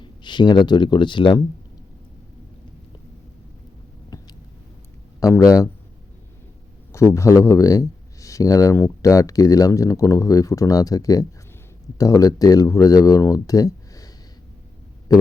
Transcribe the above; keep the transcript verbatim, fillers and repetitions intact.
সিঙ্গারা তৈরি করেছিলাম। আমরা খুব ভালোভাবে সিঙ্গারার মুখটা আটকে দিলাম যেন কোনোভাবেই ফুটো না থাকে, তাহলে তেল ভরে যাবে ওর মধ্যে।